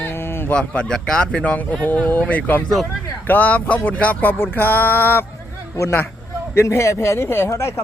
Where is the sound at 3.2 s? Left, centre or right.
Left.